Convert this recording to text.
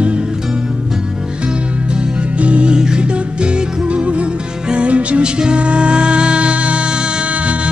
W ich dotyku tańczył świat.